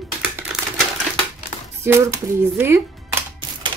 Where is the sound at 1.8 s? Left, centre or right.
Right.